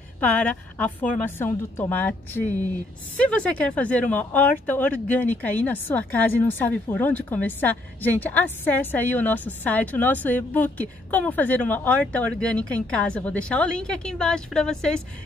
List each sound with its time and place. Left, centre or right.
0.2 s speech: centre